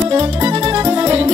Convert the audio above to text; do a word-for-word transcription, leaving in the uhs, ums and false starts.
(no speech)